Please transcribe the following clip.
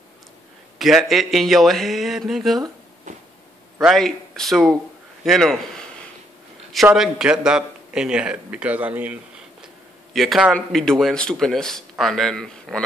Get it in your head, nigga. Right? So, you know, try to get that in your head because, I mean, you can't be doing stupidness and then want